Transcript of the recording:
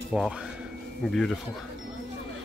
Wow, beautiful.